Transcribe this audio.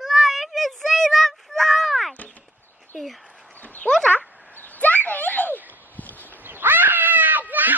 If you see that fly! Water? Daddy! Ah!